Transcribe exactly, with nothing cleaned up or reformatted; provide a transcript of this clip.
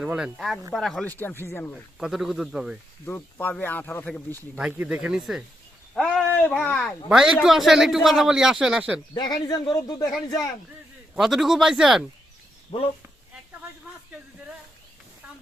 বলেন। একবারে Holstein Friesian গরু। কতটুকু দুধ পাবে? দুধ পাবে আঠারো থেকে বিশ লিটার। ভাই কি দেখে নিছে? এই ভাই, ভাই একটু আসেন, একটু কথা বলি, আসেন আসেন। দেখা নিছেন গরুর দুধ দেখা নিছেন? কতটুকু পাইছেন? বলো।